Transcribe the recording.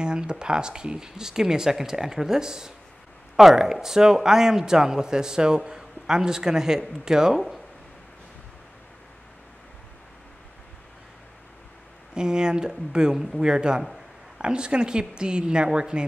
And the passkey. Just give me a second to enter this. All right, so I am done with this. So I'm just gonna hit go. And boom, we are done. I'm just gonna keep the network name.